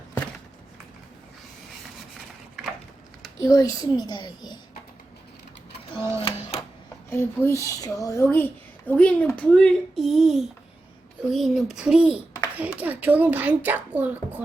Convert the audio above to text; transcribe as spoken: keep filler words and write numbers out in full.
이거 있습니다, 여기. 어, 여기 보이시죠? 여기, 여기 있는 불이, 여기 있는 불이 살짝 저는 반짝.